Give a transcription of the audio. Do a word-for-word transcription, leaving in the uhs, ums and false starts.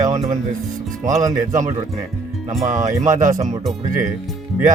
ಒಂದು ಒಂದು ಸ್ಮಾಲ್ ಒಂದು ಎಕ್ಸಾಂಪಲ್ ಕೊಡ್ತೀನಿ. ನಮ್ಮ ಹಿಮಾದಾಸ್ ಅಂದ್ಬಿಟ್ಟು ಹುಡುಗಿ ಬಿ.